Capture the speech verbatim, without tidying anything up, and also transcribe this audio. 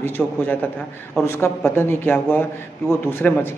भी चोक हो जाता था। और उसका पता नहीं क्या हुआ कि वो दूसरे मर्ज।